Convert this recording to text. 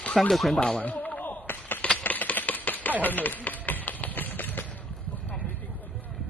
三个全打完。太狠了。